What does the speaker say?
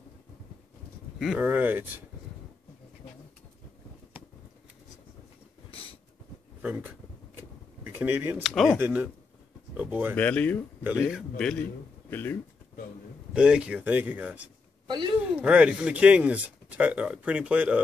All right. From the Canadiens, Oh. Nathan. Oh boy. Bellew. Bellew. Bellew. Bellew. Thank you, guys. Baloo. Alrighty, from the Kings, printing plate of.